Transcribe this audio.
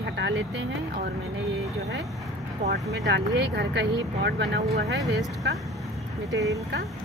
हटा लेते हैं। और मैंने ये जो है पॉट में डाली है, घर का ही पॉट बना हुआ है वेस्ट का, मटेरियल का।